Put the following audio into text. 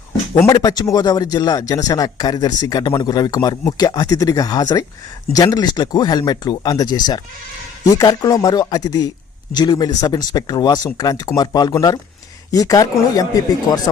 ఉమ్మడి పశ్చిమ గోదావరి జిల్లా జనసేన కార్యదర్శి గడ్డమనుగు రవికుమార్ ముఖ్య అతిథిగా హాజరై జర్నలిస్టులకు హెల్మెట్లు అందజేశారు. ఈ కార్యక్రమంలో మరో అతిథి జీలుగుమిల్లి సబ్ ఇన్స్పెక్టర్ వాసం క్రాంతికుమార్ పాల్గొన్నారు. ఈ కార్యక్రమంలో ఎంపీపీ కోర్స.